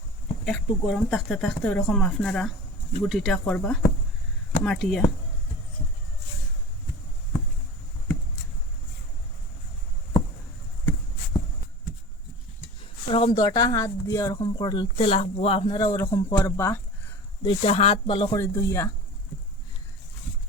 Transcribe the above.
একটু গরম থাকতে থাকতে ওরকম আপনারা গুটিটা করবা মাটিয়া। ওরকম দুটা হাত দিয়ে ওরকম করতে লাগবো, আপনারা ওরকম করবা, দুইটা হাত ভালো করে ধুইয়া।